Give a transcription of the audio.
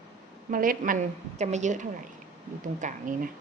เมล็ดมันจะไม่เยอะเท่าไหร่ อยู่ตรงกลางนี้นะ